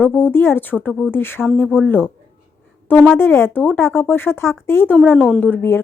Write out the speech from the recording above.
বৌদি আর ছোট বৌদির সামনে বলল, তোমাদের এত টাকা পয়সা থাকতেই তোমরা নন্দুর বিয়ের